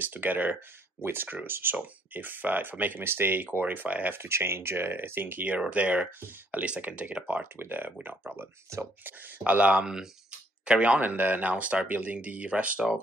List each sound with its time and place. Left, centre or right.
0.0 s speech: right
2.1 s speech: right
3.0 s speech: right
4.1 s speech: right
5.7 s speech: right
7.5 s speech: right
9.4 s speech: right
11.0 s speech: right